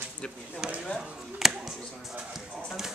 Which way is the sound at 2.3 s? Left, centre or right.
Centre.